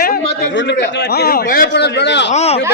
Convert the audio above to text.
ಒಂದ್ ಮಾತು ಹೇಳ್ತೀನಿ ನೋಡಿ. ಭಯ ಪಡೋದ್ ಬೇಡ.